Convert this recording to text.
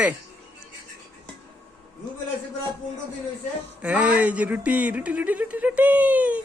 রুবেল আছে প্রায় 15 দিন হয়েছে। এই যে রুটি রুটি রুটি রুটি রুটি।